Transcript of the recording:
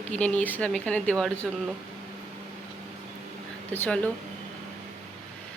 কিনে নিয়ে এসেছিলাম এখানে দেওয়ার জন্য। তো চলো।